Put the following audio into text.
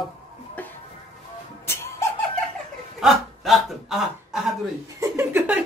Ah taktım. Aha, aha durayım.